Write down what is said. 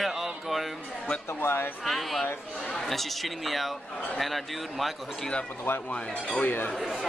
At Olive Garden with the wife, hey wife, and she's treating me out, and our dude Michael hooking it up with the white wine. Oh yeah.